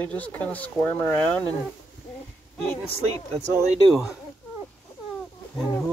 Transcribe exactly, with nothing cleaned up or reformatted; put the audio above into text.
They just kind of squirm around and eat and sleep. That's all they do. And who